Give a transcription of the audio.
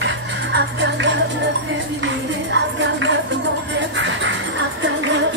I've got love, love if you need it. I've got love, won't ever stop. I've got love.